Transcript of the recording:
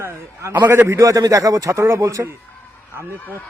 আমার কাছে ভিডিও আছে, আমি দেখাবো, ছাত্ররা বলছে। আপনি।